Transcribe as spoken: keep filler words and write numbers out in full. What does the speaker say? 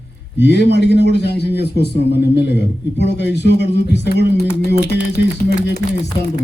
ఏం అడిగినా కూడా శాంక్షన్ చేసుకొస్తున్నాడు మన ఎమ్మెల్యే గారు. ఇప్పుడు ఒక ఇష్యూ ఒకటి చూపిస్తే కూడా మీరు నీ ఓకే చేసి ఎస్టిమేట్ చెప్పి నేను ఇస్తా అంటున్నాను.